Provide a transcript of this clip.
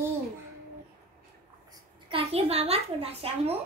Kaki Papa sudah sembuh.